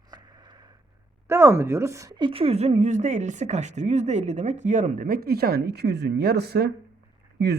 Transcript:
Devam ediyoruz. 200'ün %50'si kaçtır? %50 demek yarım demek. Yani 200'ün yarısı 100.